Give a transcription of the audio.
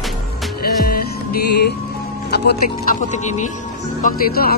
Di apotek ini waktu itu.